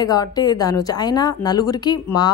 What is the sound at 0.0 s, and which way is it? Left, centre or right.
A woman's voice, centre.